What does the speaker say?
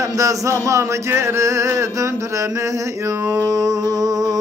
De zamanı geri döndüremiyor.